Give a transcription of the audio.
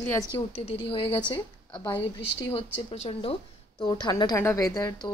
আজকে উঠতে দেরি হয়ে গেছে, বাইরে বৃষ্টি হচ্ছে প্রচণ্ড, তো ঠান্ডা ঠান্ডা ওয়েদার, তো।